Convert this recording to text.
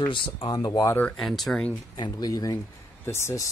On the water entering and leaving the system.